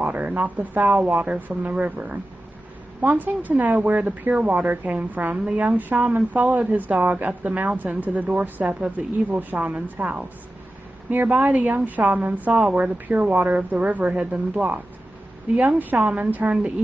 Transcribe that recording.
Water, not the foul water from the river. Wanting to know where the pure water came from, the young shaman followed his dog up the mountain to the doorstep of the evil shaman's house. Nearby, the young shaman saw where the pure water of the river had been blocked. The young shaman turned the